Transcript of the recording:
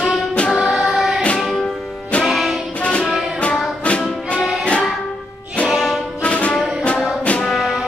Pudding, Yankee Doodle, keep it up, Yankee Doodle.